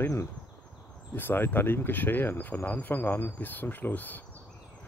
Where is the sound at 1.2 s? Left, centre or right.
Left.